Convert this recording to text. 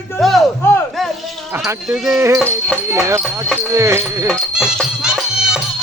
ஆட்டுதே கீழே மாட்டுதே.